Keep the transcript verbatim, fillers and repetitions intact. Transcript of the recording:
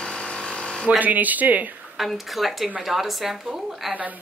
What do you need to do? I'm collecting my data sample and I'm